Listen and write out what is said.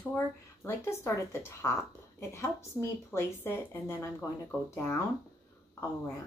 I like to start at the top. It helps me place it, and then I'm going to go down, around.